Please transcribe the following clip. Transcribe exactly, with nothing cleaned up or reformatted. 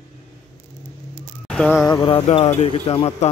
Kita berada di Kecamatan.